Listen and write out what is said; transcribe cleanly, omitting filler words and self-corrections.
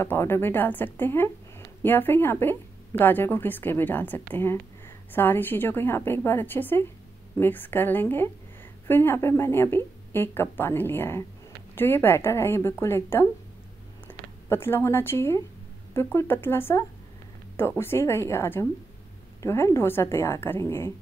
Powder भी डाल सकते हैं या फिर यहाँ पे गाजर को घिस के भी डाल सकते हैं। सारी चीज़ों को यहाँ पे एक बार अच्छे से मिक्स कर लेंगे। फिर यहाँ पे मैंने अभी 1 कप पानी लिया है। जो ये बैटर है ये बिल्कुल एकदम पतला होना चाहिए, बिल्कुल पतला सा। तो उसी का ही आज हम जो है डोसा तैयार करेंगे।